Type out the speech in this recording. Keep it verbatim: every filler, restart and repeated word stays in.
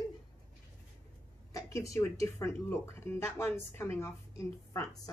That gives you a different look, and that one's coming off in front. So